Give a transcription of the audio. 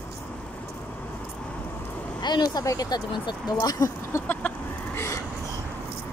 Ayun, sabay kita duman sa gawa.